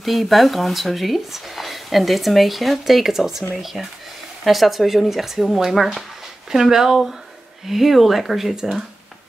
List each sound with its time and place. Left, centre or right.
0.0 s speech: centre